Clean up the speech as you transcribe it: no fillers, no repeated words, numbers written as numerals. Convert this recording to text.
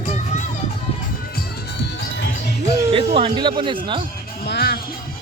हे तू हंडीला पण आहेस ना? मा.